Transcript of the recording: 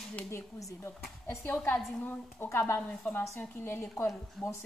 De Dekouze. Donk, èske ou ka di nou, ou ka ba nou enfòmasyon ki lè lekòl Bon.